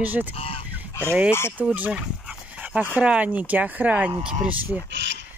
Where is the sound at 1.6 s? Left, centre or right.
Centre.